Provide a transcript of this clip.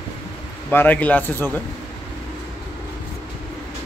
12 glasses हो गए।